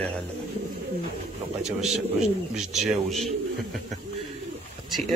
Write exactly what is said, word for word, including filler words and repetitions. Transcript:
هلا لقيتها باش باش تجاوج.